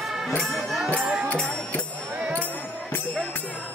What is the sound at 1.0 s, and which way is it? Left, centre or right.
Music, centre.